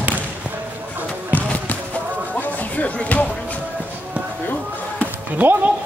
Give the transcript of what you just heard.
Qu'est-ce qu'il fait à jouer dehors, lui? C'est où? C'est droit, non?